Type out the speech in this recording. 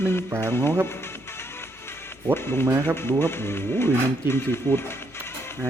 นึ่งป๋าของเฮาครับ กดลงมาครับ ดูครับ โอ้ย น้ำจิ้มซีฟู้ด น่า